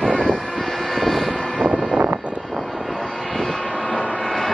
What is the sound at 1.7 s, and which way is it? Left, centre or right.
Vehicle, centre.